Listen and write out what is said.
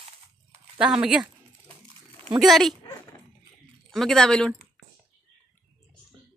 താ അമ്മയ്ക്ക്, അമ്മയ്ക്ക് താടി, അമ്മയ്ക്ക് താ ബലൂൺ.